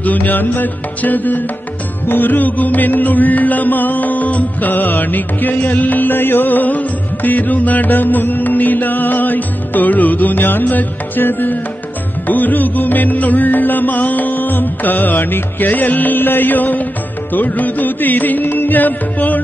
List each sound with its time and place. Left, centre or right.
0.0 s music: left